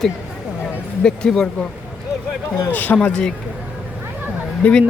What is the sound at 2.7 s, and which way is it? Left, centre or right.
Speech, left.